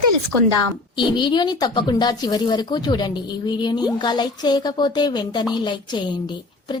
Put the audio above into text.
తెలుసుకుందాం. ఈ వీడియోని తప్పకుండా చివరి వరకు చూడండి. ఈ వీడియోని ఇంకా లైక్ చేయకపోతే వెంటనే లైక్ చేయండి.